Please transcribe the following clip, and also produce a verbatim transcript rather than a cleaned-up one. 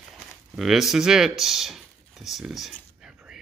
This is it. This is Peppery.